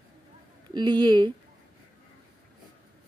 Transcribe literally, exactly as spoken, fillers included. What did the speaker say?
लिए।